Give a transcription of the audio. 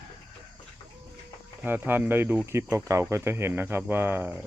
ถ้าท่านได้ดูคลิปเก่าๆก็จะเห็นนะครับว่า